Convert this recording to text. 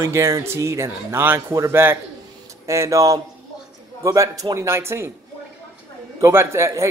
Guaranteed and a non-quarterback. And go back to 2019. Go back to, hey,